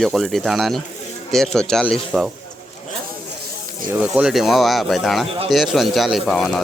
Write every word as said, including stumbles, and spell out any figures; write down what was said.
Quality ધાણાની તેરસો ચાલીસ ભાવ. એ ક્વોલિટીમાં આવા ભાઈ ધાણા તેરસો ને ચાલીસ ભાવવાનો.